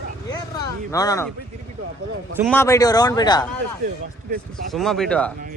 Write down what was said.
No no no, சும்மா போயிட்டு ஒரு ரவுண்ட் போயிட்டா, சும்மா போயிட்டு வா.